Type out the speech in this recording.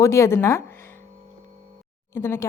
ಓದಿ ಅದನ್ನು.